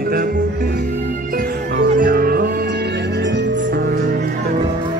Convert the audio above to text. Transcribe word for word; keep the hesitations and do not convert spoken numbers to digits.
That will be on your own front door.